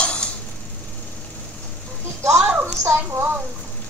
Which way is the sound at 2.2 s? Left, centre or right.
Right.